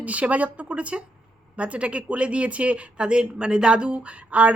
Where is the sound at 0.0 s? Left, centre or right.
Right.